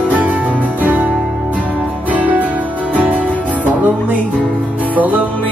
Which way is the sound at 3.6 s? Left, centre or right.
Right.